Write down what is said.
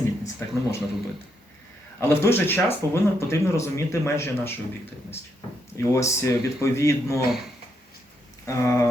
Так не можна робити. Але в той же час потрібно розуміти межі нашої об'єктивності. І ось, відповідно,